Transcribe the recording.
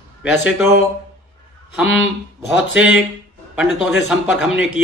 वैसे तो हम बहुत से पंडितों से संपर्क हमने किया।